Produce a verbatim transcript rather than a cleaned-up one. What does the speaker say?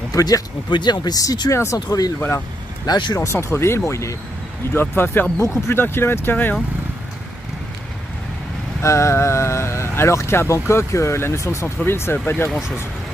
On peut dire, on peut dire, on peut situer un centre-ville, voilà. Là, je suis dans le centre-ville. Bon, il est, il doit pas faire beaucoup plus d'un kilomètre carré, hein. Euh, alors qu'à Bangkok, euh, la notion de centre-ville, ça veut pas dire grand-chose.